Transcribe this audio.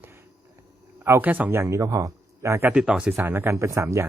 เอาแค่ 2 อย่างนี้ก็พอการติดต่อสื่อสารแล้วกันเป็น 3 อย่าง